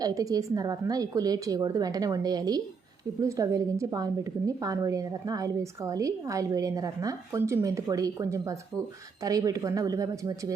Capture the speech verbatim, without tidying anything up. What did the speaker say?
అయితే చేసిన తర్వాత ఎక్కువ లేట్ చేయకూడదు, వెంటనే వండేయాలి. ఇప్పుడు స్టవ్ వెలిగించి పాన్ పెట్టుకుని పాన్ వేడైన తర్వాత ఆయిల్ వేసుకోవాలి. ఆయిల్ వేడైన తర్వాత కొంచెం మెంతి పొడి, కొంచెం పసుపు, తరిగి పెట్టుకున్న ఉల్లిపాయ పచ్చిమిర్చి.